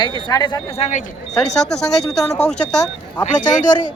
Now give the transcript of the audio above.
7.5 सांगायचे. 7.5 सांगायचे मित्रांनो, पाहू शकता आपल्या चॅनलद्वारे.